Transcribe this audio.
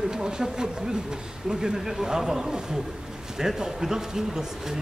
Guck mal, ich hab vor, das würde so. Oder generell. Ja, aber so, der hätte auch gedacht, so, dass.